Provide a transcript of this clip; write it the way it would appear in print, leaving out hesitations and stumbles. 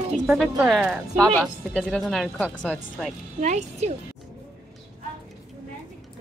It's perfect for Baba because he doesn't know how to cook, so it's like rice too.